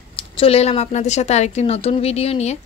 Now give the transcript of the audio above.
চলে এলাম আপনাদের সাথে আরেকটি নতুন ভিডিও নিয়ে।